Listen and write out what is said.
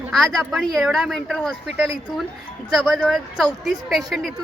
आज आपण Yerwada mental hospital इथून जवळजवळ 34 पेशंट इथून.